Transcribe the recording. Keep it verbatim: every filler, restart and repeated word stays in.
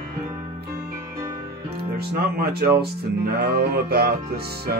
There's not much else to know about this. Uh,